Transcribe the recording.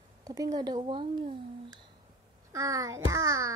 Tapi nggak ada uangnya. Ada.